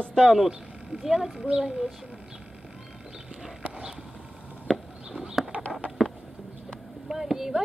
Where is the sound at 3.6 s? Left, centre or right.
Right.